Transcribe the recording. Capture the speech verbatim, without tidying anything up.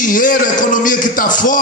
Dinheiro, a economia que está forte.